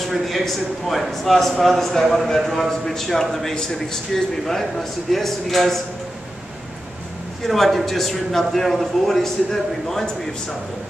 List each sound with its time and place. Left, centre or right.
0.0 s a man's voice: centre
7.4 s a man's voice: centre